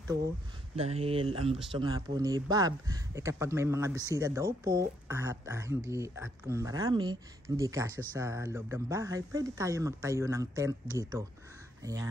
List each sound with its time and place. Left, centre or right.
0.7 s speech: right